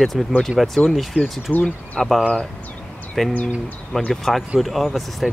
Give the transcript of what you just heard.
Jetzt mit Motivation nicht viel zu tun, aber wenn man gefragt wird, oh, was ist dein